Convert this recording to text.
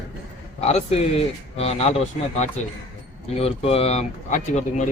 அரசு 4.5 வருஷமாக இப்போ ஆட்சி, நீங்கள் ஒரு ஆட்சிக்கு வரதுக்கு முன்னாடி.